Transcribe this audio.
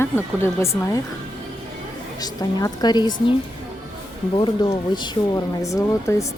Ну куди без них? Штанятка різні. Бордовий, чорний, золотистий.